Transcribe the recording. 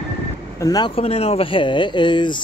And now coming in over here is